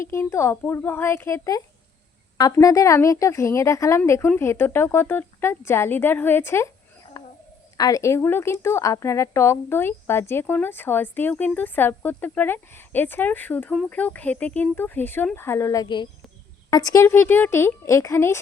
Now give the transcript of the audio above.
কিন্তু অপূর্ব হয় খেতে। আপনাদের আমি একটা ভেঙে দেখালাম, দেখুন ভেতরটাও কতটা জালিদার হয়েছে। আর এগুলো কিন্তু আপনারা টক দই বা যে কোনো সস দিয়েও কিন্তু সার্ভ করতে পারেন। এছাড়াও শুধু মুখেও খেতে কিন্তু ভীষণ ভালো লাগে। আজকের ভিডিওটি এখানেই।